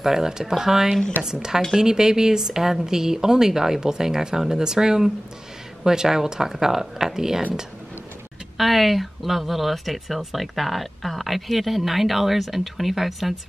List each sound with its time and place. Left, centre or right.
0.0 s speech: centre
8.5 s speech: centre